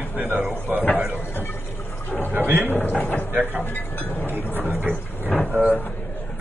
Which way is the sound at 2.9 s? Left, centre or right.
Left.